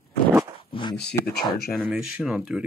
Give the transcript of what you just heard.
And then you see the charge animation. I'll do it